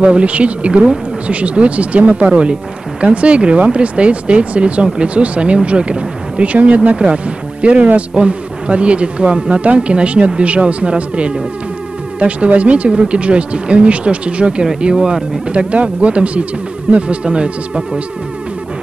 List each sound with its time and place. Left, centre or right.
0.0 s speech: right
8.1 s speech: right
15.7 s speech: right